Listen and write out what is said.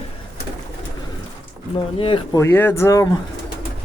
No niech pojedzą.